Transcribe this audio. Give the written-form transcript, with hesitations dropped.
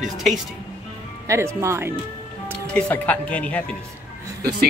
It is tasty. That is mine. It tastes like cotton candy happiness. The